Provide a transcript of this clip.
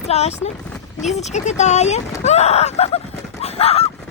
Страшно. Лізочка катає.